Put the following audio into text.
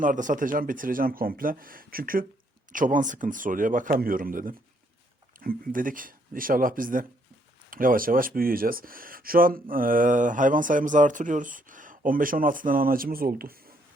Bunları da satacağım, bitireceğim komple. Çünkü çoban sıkıntısı oluyor. Bakamıyorum dedim. Dedik inşallah biz de yavaş yavaş büyüyeceğiz. Şu an hayvan sayımızı artırıyoruz. 15-16 tane anacımız oldu.